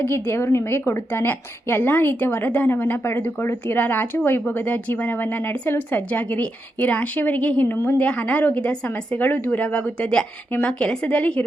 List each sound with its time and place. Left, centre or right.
0.0 s a woman's voice: left; by 11.4 s centre